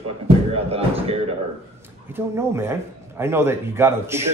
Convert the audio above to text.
Fucking figure out that I'm scared of her? I don't know, man. I know that you got to.